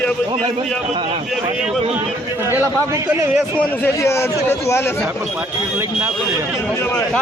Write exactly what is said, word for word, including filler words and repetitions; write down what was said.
પેલા પાકું કને વેચવાનું છે જે હજુ હજુ હાલે છે.